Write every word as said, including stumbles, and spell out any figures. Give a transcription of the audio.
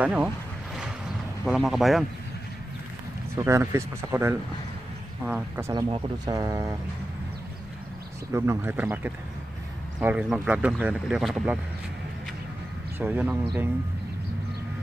Nyo, oh. Wala mga kabayan. So kaya nag-face mask ako dahil mga kasalamuha ko doon sa, sa loob ng hypermarket. Bawal kasi mag-vlog doon kaya hindi ako naka-vlog. So yun ang aking.